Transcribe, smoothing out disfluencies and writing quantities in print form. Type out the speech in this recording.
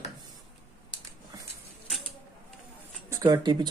इसका टीपी।